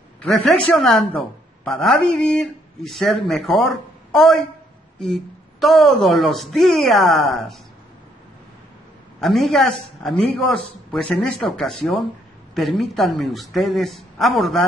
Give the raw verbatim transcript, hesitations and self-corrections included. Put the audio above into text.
Reflexionando para vivir y ser mejor hoy y todos los días. Amigas, amigos, pues en esta ocasión permítanme ustedes abordar.